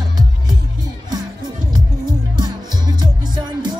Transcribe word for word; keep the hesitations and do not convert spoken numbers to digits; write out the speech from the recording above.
Hee hee ha hoo hoo hoo hoo ha. If joke is on you.